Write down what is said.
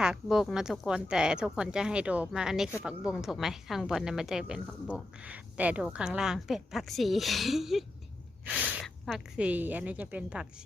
ผักบุ้งนะทุกคน แต่ทุกคนจะให้ดูมา อันนี้คือผักบุ้งถูกไหม ข้างบนเนี่ยมันจะเป็นผักบุ้ง แต่ดูข้างล่างเป็นผักชี ผักชี อันนี้จะเป็นผัก